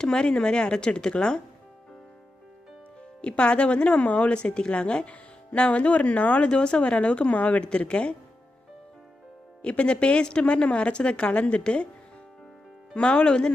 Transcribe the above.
மாதிரி இந்த மாதிரி அரைச்சி எடுத்துக்கலாம். இப்போ அதை வந்து நம்ம மாவில் சேர்த்திக்கலாங்க. நான் வந்து ஒரு 4 தோசை வர அளவுக்கு மாவு எடுத்திருக்கேன். இப்போ இந்த பேஸ்ட்டு மாதிரி நம்ம அரைச்சதை கலந்துட்டு மாவில் வந்து